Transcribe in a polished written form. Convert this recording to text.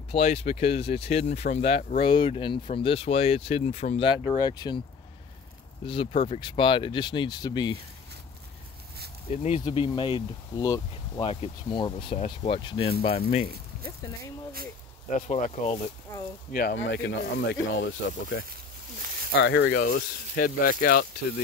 Place because it's hidden from that road, and from this way it's hidden from that direction. This is a perfect spot. It just needs to be, it needs to be made look like it's more of a Sasquatch den by me. That's the name of it? That's what I called it. Oh. Yeah, I'm making all this up, okay? All right, here we go. Let's head back out to the